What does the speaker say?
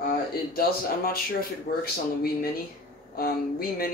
It does. I'm not sure if it works on the Wii Mini. Wii Mini.